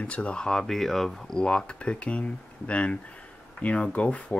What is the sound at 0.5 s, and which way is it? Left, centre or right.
Speech, centre.